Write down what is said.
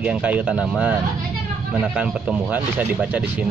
Bagian kayu tanaman, menekan pertumbuhan bisa dibaca di sini.